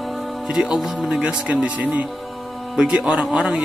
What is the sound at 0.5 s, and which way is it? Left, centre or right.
Speech, centre.